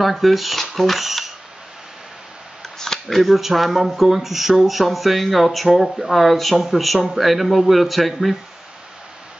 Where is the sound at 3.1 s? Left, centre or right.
Centre.